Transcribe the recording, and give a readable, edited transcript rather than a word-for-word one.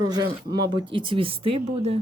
Вже, мабуть, і цвісти буде.